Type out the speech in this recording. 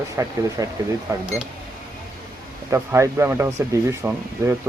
60 KG 60 KG থাকবে। এটা 5 গ্রাম, এটা হচ্ছে ডিভিশন, যেহেতু।